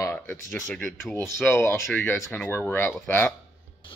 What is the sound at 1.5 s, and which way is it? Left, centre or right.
Speech, left.